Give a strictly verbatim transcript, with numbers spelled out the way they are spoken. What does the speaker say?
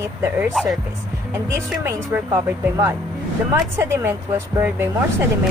The Earth's surface, and these remains were covered by mud. The mud sediment was buried by more sediment.